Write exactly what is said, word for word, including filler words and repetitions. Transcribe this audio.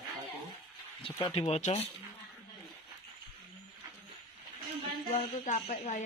Coba diwaca. Waktu capek saya.